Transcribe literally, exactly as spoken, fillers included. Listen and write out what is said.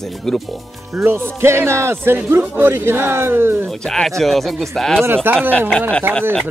Del grupo. Los Quenas, el grupo original. Muchachos, un gustazo. Muy buenas tardes, muy buenas tardes.